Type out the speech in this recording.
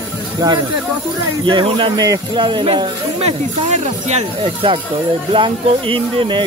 Claro. Y entre todas sus raíces. Y es una mezcla de un mestizaje racial. Exacto, de blanco, indio y negro.